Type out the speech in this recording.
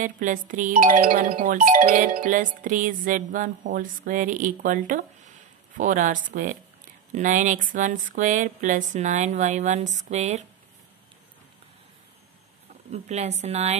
Plus 3y1 whole square plus 3z1 whole square equal to 4r square. 9x1 square plus 9y1 square plus 9.